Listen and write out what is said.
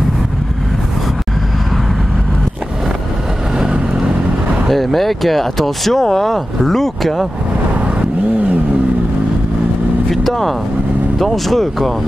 Eh mec, attention, hein, look, hein. Putain, dangereux quoi.